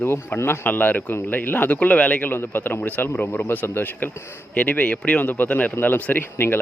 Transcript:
இதுவும் பண்ணால் நல்லா இருக்குங்களே. இல்லை அதுக்குள்ளே வேலைகள் வந்து பார்த்தோன்னா முடிச்சாலும் ரொம்ப ரொம்ப சந்தோஷங்கள். எனிவே எப்படியும் வந்து பார்த்தோன்னா இருந்தாலும் சரி, நீங்கள்.